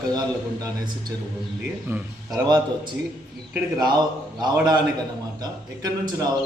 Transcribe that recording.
గార్లకుంట అనేసి చెరువు ఉంది. తర్వాత వచ్చి ఇక్కడికి రావడానికి అన్నమాట ఎక్కడి నుంచి రావాలి?